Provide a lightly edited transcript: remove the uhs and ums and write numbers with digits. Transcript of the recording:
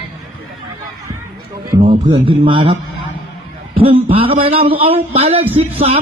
รอเพื่อนขึ้นมาครับ ทุ่มผ่าเข้าไปหน้าประตูเอาหมายเลข13